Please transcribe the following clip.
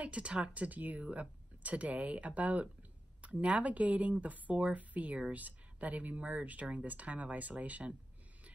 I'd like to talk to you today about navigating the four fears that have emerged during this time of isolation.